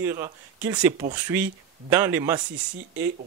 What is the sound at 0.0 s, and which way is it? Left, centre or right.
Speech, centre.